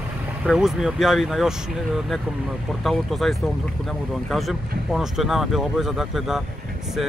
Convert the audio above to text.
Preuzme i objavi na još nekom portalu, to zaista u ovom trenutku ne mogu da vam kažem. Ono što je nama bila obaveza, dakle, da se